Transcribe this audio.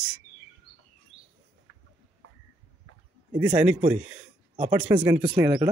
ఇది సైనిక్పురి అపార్ట్మెంట్స్ కనిపిస్తున్నాయి కదా ఇక్కడ.